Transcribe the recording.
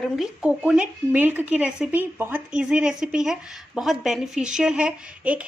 करूँगी coconut milk की recipe. बहुत इजी रेसिपी है, बहुत बेनिफिशियल है, एक।